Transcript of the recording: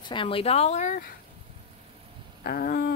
Family Dollar.